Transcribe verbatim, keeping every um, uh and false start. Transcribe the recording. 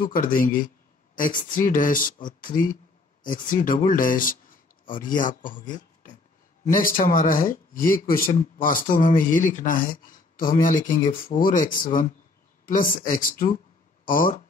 कर देंगे x three dash और three x three double dash और ये आपका हो गया टेन। नेक्स्ट हमारा है ये क्वेश्चन, वास्तव में हमें ये लिखना है, तो हम यहाँ लिखेंगे four x one plus x two और।